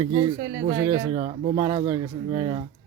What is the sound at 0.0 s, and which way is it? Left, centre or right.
Speech, centre.